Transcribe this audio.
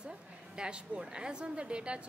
Dashboard. As on the data.